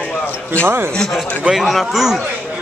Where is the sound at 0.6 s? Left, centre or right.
Right.